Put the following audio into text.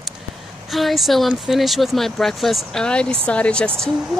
Hi, so I'm finished with my breakfast. I decided just to